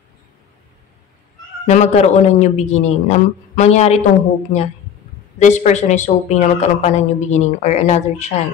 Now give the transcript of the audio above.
Na magkaroon ng new beginning, na mangyari tong hope niya. This person is hoping na magkaroon pa ng new beginning or another chance.